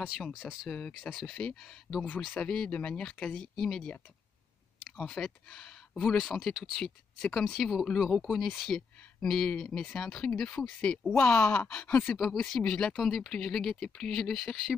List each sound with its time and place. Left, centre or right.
0.3 s speech: centre
0.7 s speech: centre
4.9 s speech: centre
5.2 s speech: centre
7.2 s speech: centre
12.2 s speech: centre